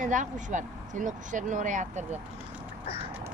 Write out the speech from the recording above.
Daha kuş var. Senin kuşlarını oraya attırdı.